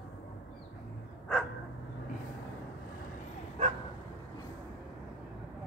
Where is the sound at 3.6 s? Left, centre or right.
Right.